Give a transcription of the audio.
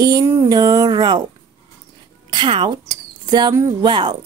in a row. Count them well.